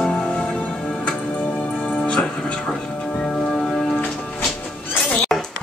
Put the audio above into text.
Thank you, Mr. President.